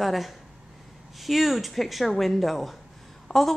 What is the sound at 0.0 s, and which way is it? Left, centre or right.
A woman's voice, centre.